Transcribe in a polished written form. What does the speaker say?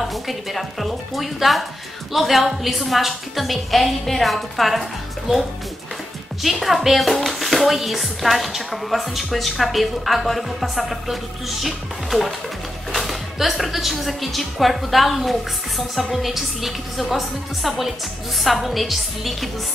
Avon, que é liberado para low poo, e o da Lovell Liso Mágico, que também é liberado para low poo. De cabelo foi isso, tá, gente? Acabou bastante coisa de cabelo. Agora eu vou passar para produtos de corpo. Dois produtinhos aqui de corpo da Lux, que são sabonetes líquidos. Eu gosto muito dos sabonetes líquidos.